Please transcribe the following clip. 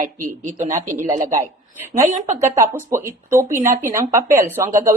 Dito natin ilalagay. Ngayon, pagkatapos po, itupi natin ang papel. So, ang gagawin